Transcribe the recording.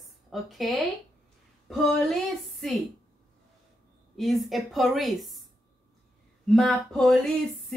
Okay? Polisi is a police. Mapolisi.